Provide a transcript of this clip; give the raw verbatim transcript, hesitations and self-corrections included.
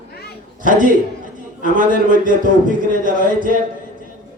হাজি আমাদের মধ্যে তৌফিক রেজা রয়েছে।